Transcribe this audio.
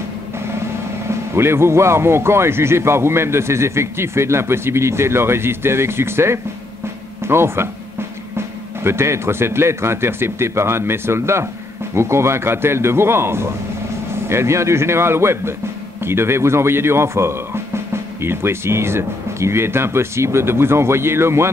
Voulez-vous voir mon camp et juger par vous-même de ses effectifs et de l'impossibilité de leur résister avec succès? Enfin, peut-être cette lettre interceptée par un de mes soldats vous convaincra-t-elle de vous rendre. Elle vient du général Webb, qui devait vous envoyer du renfort. Il précise qu'il lui est impossible de vous envoyer le moindre